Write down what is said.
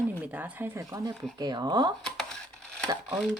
입니다. 살살 꺼내 볼게요. 자, 어이구.